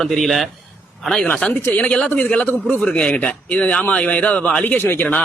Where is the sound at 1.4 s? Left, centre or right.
Centre; by 5.1 s left.